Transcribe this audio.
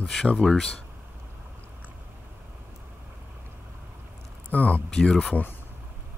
Of shovelers. Oh, beautiful.